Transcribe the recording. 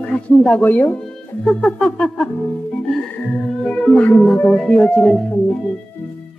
가신다고요? 만나고 헤어지는 한국.